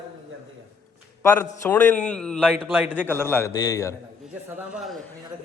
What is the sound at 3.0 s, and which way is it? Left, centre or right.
Speech, centre.